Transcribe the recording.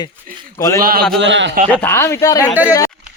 College थांब इथं.